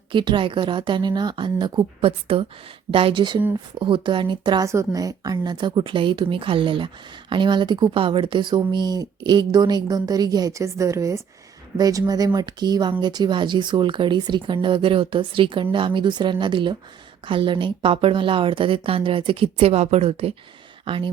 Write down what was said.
नक्की ट्राय करा, त्याने ना अन्न खूप पचतं, डायजेशन होतं आणि त्रास होत नाही अन्नाचा कुठल्याही तुम्ही खाल्लेल्या. आणि मला ती खूप आवडते, सो मी एक दोन एक दोन तरी घ्यायचेच दरवेळेस. व्हेजमध्ये मटकी, वांग्याची भाजी, सोलकढी, श्रीखंड वगैरे होतं. श्रीखंड आम्ही दुसऱ्यांना दिलं, खाल्लं नाही. पापड मला आवडतात, ते तांदळाचे खिच्चे पापड होते. आणि.